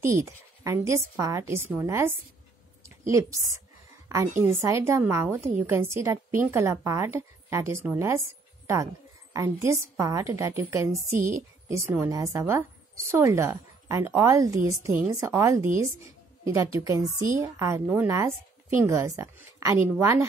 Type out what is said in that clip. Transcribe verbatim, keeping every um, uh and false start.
Teeth, and this part is known as lips. And inside the mouth you can see that pink color part, that is known as tongue, and this part that you can see is known as our shoulder. And all these things, all these that you can see are known as fingers. And in one